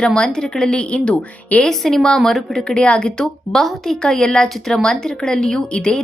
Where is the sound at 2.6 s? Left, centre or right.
Left.